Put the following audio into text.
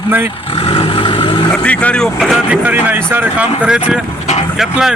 નહીં. અધિકારીઓ પદાધિકારીના ઈશારે કામ કરે છે. કેટલાય.